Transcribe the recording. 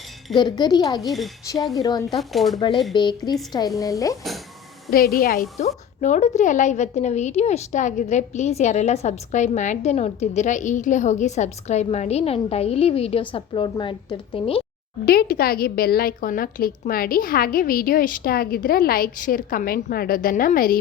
ಗರ್ಗರಿಯಾಗಿ ರುಚಿಯಾಗಿರುವಂಥ ಕೋಡ್ಬಳೆ ಬೇಕ್ರಿ ಸ್ಟೈಲ್ನಲ್ಲೇ ರೆಡಿ ಆಯಿತು. ನೋಡಿದ್ರಿ ಅಲ್ಲ, ಇವತ್ತಿನ ವಿಡಿಯೋ ಇಷ್ಟ ಆಗಿದ್ರೆ ಪ್ಲೀಸ್ ಯಾರೆಲ್ಲ ಸಬ್ಸ್ಕ್ರೈಬ್ ಮಾಡದೆ ನೋಡ್ತಿದ್ದೀರಾ, ಈಗಲೇ ಹೋಗಿ ಸಬ್ಸ್ಕ್ರೈಬ್ ಮಾಡಿ. ನಾನು daily videos upload ಮಾಡ್ತಿರ್ತೀನಿ. ಅಪ್ಡೇಟ್ಗಾಗಿ ಬೆಲ್ ಐಕಾನ್ನ ಕ್ಲಿಕ್ ಮಾಡಿ. ಹಾಗೆ ವಿಡಿಯೋ ಇಷ್ಟ ಆಗಿದ್ದರೆ like, share, comment ಮಾಡೋದನ್ನು ಮರಿ.